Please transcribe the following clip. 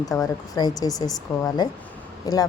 వరకు ఫ్రై చేసేసుకోవాలి. ఇలా.